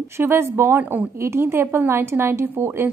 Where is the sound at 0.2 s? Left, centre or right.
Right.